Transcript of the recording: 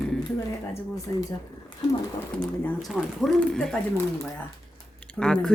그걸 해가지고서 이제 한 번 꺾으면 그냥 정말 보름 때까지 먹는 거야. 아, 그.